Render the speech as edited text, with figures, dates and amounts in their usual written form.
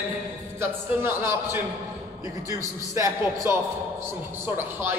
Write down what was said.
If that's still not an option, you could do some step ups off some sort of high